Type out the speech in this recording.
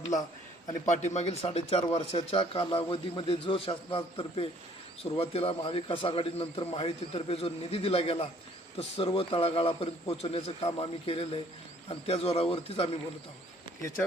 आणि पाठीमागील 4.5 वर्षाच्या कालावधीमध्ये जो शासनातर्फे सुरुवातीला महाविकास आघाडीनंतर महायुतीतर्फे जो निधी दिला गेला तो सर्व तळागाळापर्यंत पोहोचवण्याचं काम आम्ही केलेलं आहे आणि त्या जोरावरतीच आम्ही बोलत आहोत. ह्याच्या.